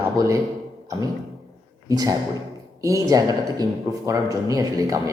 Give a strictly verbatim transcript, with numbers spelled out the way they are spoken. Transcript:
বলে আমি পিছায় পড়ি। এই জায়গাটা থেকে ইমপ্রুভ করার জন্যই আসলে এই।